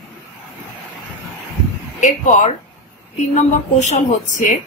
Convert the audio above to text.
এরপর 3 নম্বর কৌশল হচ্ছে।